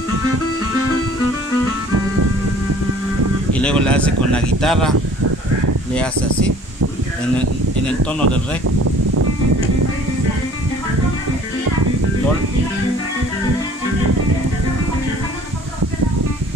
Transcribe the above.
Y luego le hace con la guitarra, le hace así, en el tono del re. Sol.